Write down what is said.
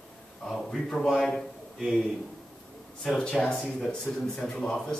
We provide a set of chassis that sit in the central office.